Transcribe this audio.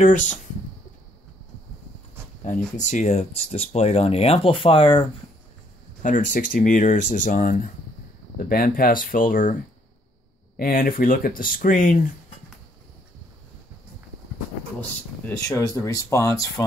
And you can see it's displayed on the amplifier. 160 meters is on the bandpass filter. And if we look at the screen, it shows the response from